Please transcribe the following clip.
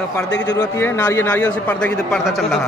पर्दे की जरूरत ही है, नारियल से पर्दे की पर्दा चल रहा।